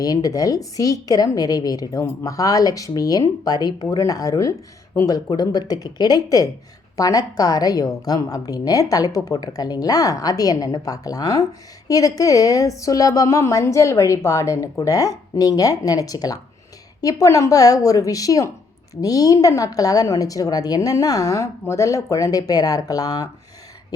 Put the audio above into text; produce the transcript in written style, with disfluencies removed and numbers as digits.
வேண்டுதல் சீக்கிரம் நிறைவேறிடும். மகாலட்சுமியின் பரிபூரண அருள் உங்கள் குடும்பத்துக்கு கிடைத்து பணக்கார யோகம் அப்படின்னு தலைப்பு போட்டிருக்க இல்லைங்களா? அது என்னன்னு பார்க்கலாம். இதுக்கு சுலபமாக மஞ்சள் வழிபாடுன்னு கூட நீங்கள் நினச்சிக்கலாம். இப்போ நம்ம ஒரு விஷயம் நீண்ட நாட்களாக நினச்சிருக்கிறோம். அது என்னென்னா, முதல்ல குழந்தை பேராக இருக்கலாம்.